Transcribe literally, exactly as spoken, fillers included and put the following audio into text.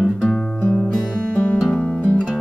(no speech)